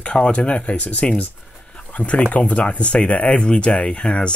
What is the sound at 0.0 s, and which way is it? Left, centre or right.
Speech, left.